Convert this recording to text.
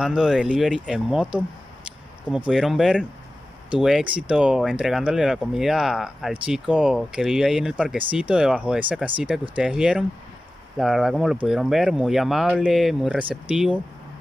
De delivery en moto. Como pudieron ver, tuve éxito entregándole la comida al chico que vive ahí en el parquecito, debajo de esa casita que ustedes vieron. La verdad, como lo pudieron ver, muy amable, muy receptivo.